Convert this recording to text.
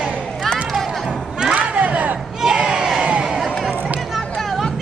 Nadele.